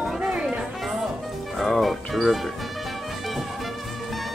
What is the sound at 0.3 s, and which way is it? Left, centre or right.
Chatter, centre.